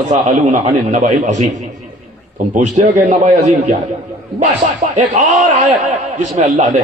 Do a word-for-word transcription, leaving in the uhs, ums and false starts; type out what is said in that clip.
यतसाअलूना अनिन नबइल अज़ीम। तुम पूछते हो कि नबा अजीम क्या है? बस एक और आयत जिसमें अल्लाह ने।